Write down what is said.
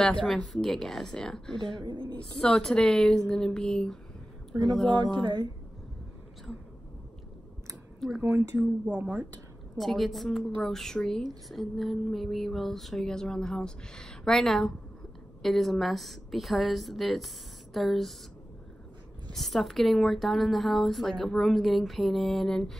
Bathroom and get gas, yeah. We don't really need to. So today is gonna be We're gonna vlog today. So we're going to Walmart to get some groceries, and then maybe we'll show you guys around the house. Right now, it is a mess because there's stuff getting worked on in the house, like a room's getting painted and